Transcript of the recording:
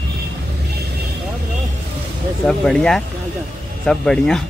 सब बढ़िया है, सब बढ़िया।